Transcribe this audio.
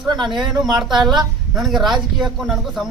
ನಾನೇನು ಮಾಡ್ತಾ ಇಲ್ಲ. ನನಗೆ ರಾಜಕೀಯಕ್ಕೂ ನನಗೂ ಸಂಬಂಧ.